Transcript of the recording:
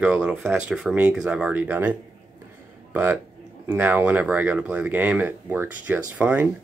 Go a little faster for me because I've already done it. But now whenever I go to play the game, it works just fine.